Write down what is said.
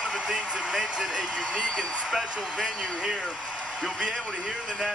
Of the things that makes it a unique and special venue here, you'll be able to hear the